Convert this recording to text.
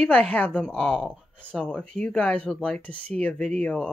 I have them all. So if you guys would like to see a video